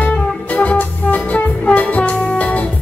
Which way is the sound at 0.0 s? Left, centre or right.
Left.